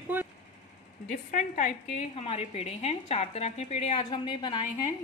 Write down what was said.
बिल्कुल different type के हमारे पेड़े हैं। 4 तरह के पेड़े आज हमने बनाए हैं।